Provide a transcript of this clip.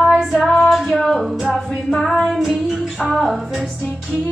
Eyes of your love remind me of a sticky.